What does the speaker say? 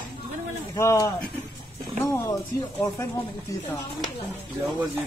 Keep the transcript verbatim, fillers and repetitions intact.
Kha no si orphan home iti ta. Jehovah.